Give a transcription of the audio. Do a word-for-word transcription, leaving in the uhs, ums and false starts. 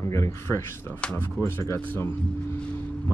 I'm getting fresh stuff, and of course I got some.